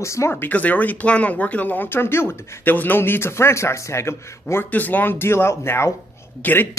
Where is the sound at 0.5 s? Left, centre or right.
Left.